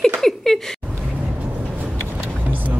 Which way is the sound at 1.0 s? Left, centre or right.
Right.